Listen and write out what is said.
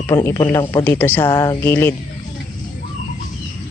Ipon-ipon lang po dito sa gilid.